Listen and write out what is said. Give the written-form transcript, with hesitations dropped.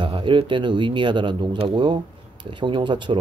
이럴 때는 의미하다라는 동사고요. 형용사처럼.